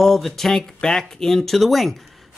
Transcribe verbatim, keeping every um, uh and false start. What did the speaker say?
The tank back into the wing.